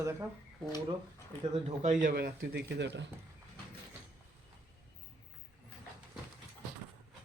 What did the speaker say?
দেখা পুরো, এটা তো ঢোকাই যাবে না, তুই দেখিয়ে দে ওটা।